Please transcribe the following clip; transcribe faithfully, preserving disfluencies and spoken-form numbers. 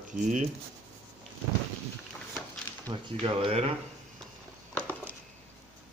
Aqui. Aqui, galera.